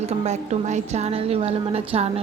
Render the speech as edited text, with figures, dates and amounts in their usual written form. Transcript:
Welcome back to my channel. ఇవాళ మన channel.